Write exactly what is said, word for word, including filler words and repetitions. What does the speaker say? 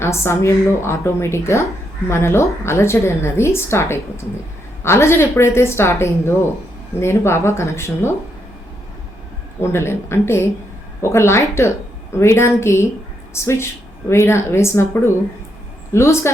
ఆ సమయంలో ఆటోమేటిక్గా మనలో అలజడి అన్నది స్టార్ట్ అయిపోతుంది. అలజడి ఎప్పుడైతే స్టార్ట్ అయిందో నేను బాబా కనెక్షన్లో ఉండలేను. అంటే ఒక లైట్ వేయడానికి స్విచ్ వేయడా వేసినప్పుడు లూజ్.